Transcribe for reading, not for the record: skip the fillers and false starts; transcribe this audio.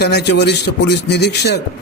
ठाण्याचे वरिष्ठ पोलीस निरीक्षक.